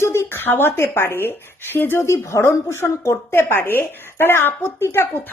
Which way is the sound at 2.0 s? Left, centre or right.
Left.